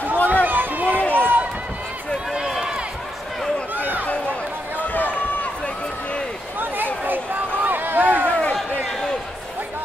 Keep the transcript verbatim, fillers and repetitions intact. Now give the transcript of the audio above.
Come on, come on. That's it, forward. Forward, forward. That's it, good knee. Hey, hey, hey, come on.